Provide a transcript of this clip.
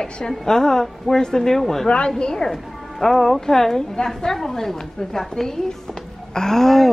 Uh-huh. Where's the new one? Right here. Oh, okay. We got several new ones. We've got these. Oh.